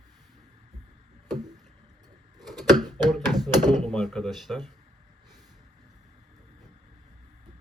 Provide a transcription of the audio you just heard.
Ortasını buldum arkadaşlar.